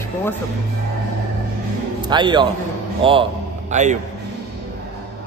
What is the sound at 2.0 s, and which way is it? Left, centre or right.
A man's voice, centre.